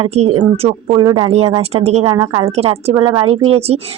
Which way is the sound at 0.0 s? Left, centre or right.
Right.